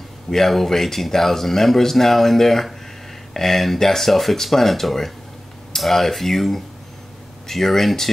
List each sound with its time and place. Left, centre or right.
0.3 s speech: centre